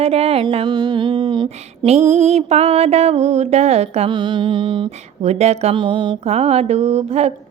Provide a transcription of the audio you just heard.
నీ పాద ఉదకం ఉదకము కాదు.